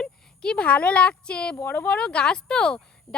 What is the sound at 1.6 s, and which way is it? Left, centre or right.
Speech, left.